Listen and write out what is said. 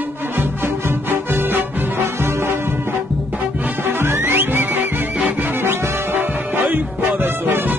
¡Ay, hijo de su!